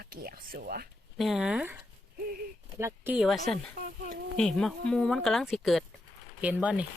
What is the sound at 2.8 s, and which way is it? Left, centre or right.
Speech, centre.